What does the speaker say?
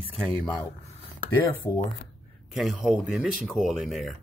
Came out. Therefore, can't hold the ignition coil in there.